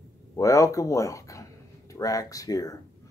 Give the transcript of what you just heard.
Welcome, welcome. Rax here.